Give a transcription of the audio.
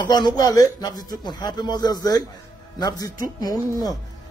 Ankò nou prale, n ap di tout moun Happy Mother's Day, n ap di tout moun.